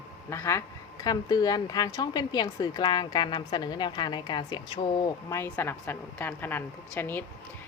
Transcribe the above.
นะคะคำเตือนทางช่องเป็นเพียงสื่อกลางการนำเสนอแนวทางในการเสี่ยงโชค ไม่สนับสนุนการพนันทุกชนิด